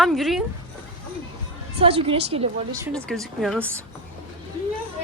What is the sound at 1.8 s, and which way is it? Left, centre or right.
A woman's voice, centre.